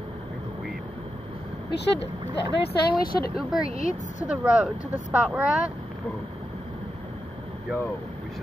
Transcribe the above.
I think it's a weed. We should, they're saying we should Uber Eats to the road, to the spot we're at. Yo, we should.